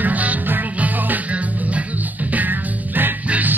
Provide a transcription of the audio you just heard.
Let this